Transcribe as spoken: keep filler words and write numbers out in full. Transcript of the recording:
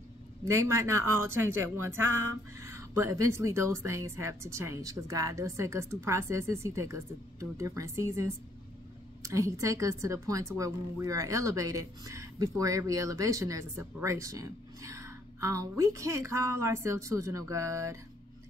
They might not all change at one time, but eventually those things have to change, 'cause God does take us through processes. He takes us through different seasons, and he take us to the point to where when we are elevated, before every elevation, there's a separation. Um, we can't call ourselves children of God